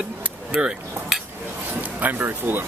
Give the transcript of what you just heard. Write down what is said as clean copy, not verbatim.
Very. I'm very full though.